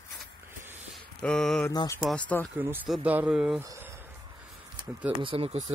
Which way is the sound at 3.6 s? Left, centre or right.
Centre.